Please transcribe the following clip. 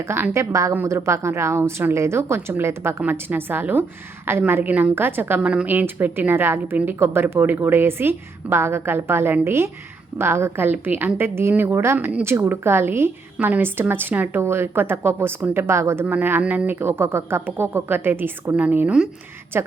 అంటే బాగా ముదురు పాకం అవసరం లేదు, కొంచెం లేత పాకం వచ్చిన చాలు. అది మరిగినాక చక్కగా మనం వేయించి పెట్టిన రాగి పిండి, కొబ్బరి పొడి కూడా వేసి బాగా కలపాలండి. బాగా కలిపి అంటే దీన్ని కూడా మంచిగా ఉడకాలి. మనం ఇష్టం వచ్చినట్టు ఎక్కువ తక్కువ పోసుకుంటే బాగోదు. మన అన్నాన్ని ఒక్కొక్క కప్పుకు ఒక్కొక్కటే తీసుకున్నా నేను. చక్కగా.